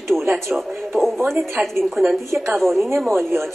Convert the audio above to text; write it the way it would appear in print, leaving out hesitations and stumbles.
دولت را به عنوان تدوین کننده قوانین مالیاتی.